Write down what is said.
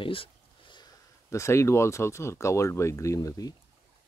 Nice. The side walls also are covered by greenery.